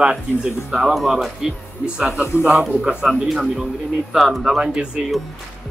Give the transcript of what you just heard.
Batinze gutaha, bavuga bati: "Ni saa 3 ndahaguruka, saa 2:45 ndaba ngezeyo."